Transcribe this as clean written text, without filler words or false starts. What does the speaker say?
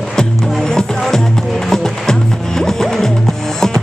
Why your sound a tickle? I'm feeling them.